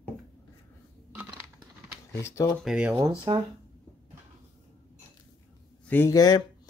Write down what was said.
Listo, media onza. Sigue.